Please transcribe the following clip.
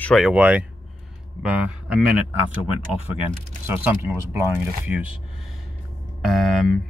Straight away, but a minute after went off again. So something was blowing the fuse.